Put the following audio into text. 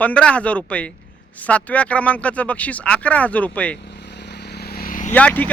15,000 रुपये, सातव्या क्रमांकाचं बक्षीस 11,000 रुपये. या ठिकाणी.